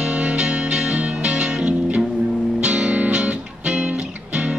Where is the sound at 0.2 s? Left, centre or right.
Centre.